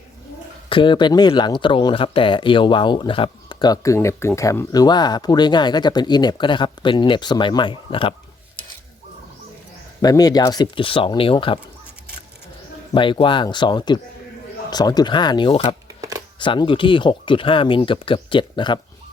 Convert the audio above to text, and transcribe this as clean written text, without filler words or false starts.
คือเป็นมีดหลังตรงนะครับ แต่เอวเว้านะครับ ก็กึ่งเหน็บกึ่งแคมหรือว่าพูดง่ายๆก็จะเป็นอีเหน็บก็ได้ครับ เป็นเหน็บสมัยใหม่นะครับ ใบมีดยาว 10.2 นิ้วครับ ใบกว้าง 2.5 นิ้วครับ สันอยู่ที่ 6.5 มิลเกือบเกือบ7นะครับ